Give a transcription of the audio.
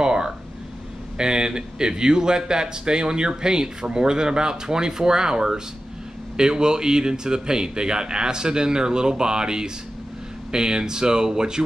Car. And if you let that stay on your paint for more than about 24 hours, it will eat into the paint. They got acid in their little bodies. And so what you